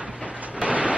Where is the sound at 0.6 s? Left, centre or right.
Right.